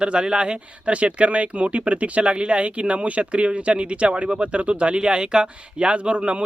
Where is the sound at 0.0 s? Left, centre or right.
Right.